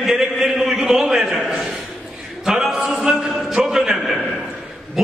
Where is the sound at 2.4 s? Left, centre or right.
Centre.